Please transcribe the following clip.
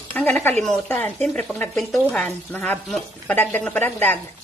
Hanggang nakalimutan. Siyempre, pag nagkwentuhan, padagdag na padagdag.